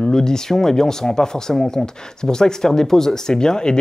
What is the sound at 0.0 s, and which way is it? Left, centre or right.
Speech, centre.